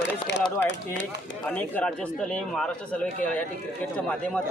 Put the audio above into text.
बरेच खेळाडू आहेत, ते अनेक राज्यस्तरीय, महाराष्ट्र सर्व या क्रिकेटच्या माध्यमातून.